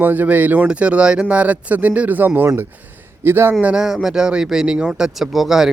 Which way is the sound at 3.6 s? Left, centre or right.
Centre.